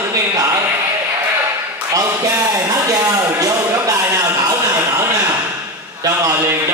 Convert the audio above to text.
Đứng yên thở. Ok, hết giờ, vô góc đài nào, thở nào, thở nào. Cho ngồi liền.